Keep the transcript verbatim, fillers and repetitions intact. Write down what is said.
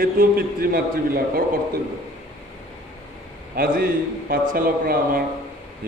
সেইটো পিতৃ মাতৃবিলাকৰ কৰ্তব্য। আজি পাঠশালাৰ পৰা আমাৰ।